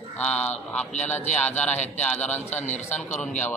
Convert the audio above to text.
आपल्याला जे आजार आहेत त्या आजारांचं निरसन करून घ्यावं.